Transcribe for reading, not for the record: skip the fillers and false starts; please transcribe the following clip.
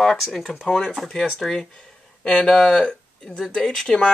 Box and component for PS3, and the HDMI.